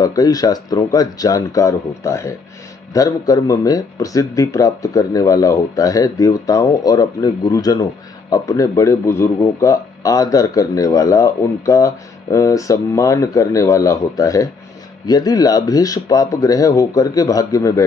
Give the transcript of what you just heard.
कई शास्त्रों का जानकार होता है, धर्म कर्म में प्रसिद्धि प्राप्त करने वाला होता है, देवताओं और अपने गुरुजनों, अपने बड़े बुजुर्गों का आदर करने वाला, उनका सम्मान करने वाला होता है। यदि लाभेश पाप ग्रह होकर के भाग्य में बैठ